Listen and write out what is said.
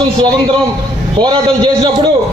స్వతంత్రం పోరాటం చేసినప్పుడు.